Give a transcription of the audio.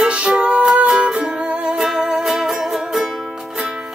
Chemin.